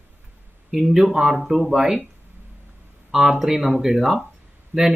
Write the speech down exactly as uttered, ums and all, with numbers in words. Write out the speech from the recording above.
into R two by R three നമുക്ക് എഴുതാം. Then.